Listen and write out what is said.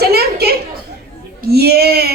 Mana? Okay. Yeah.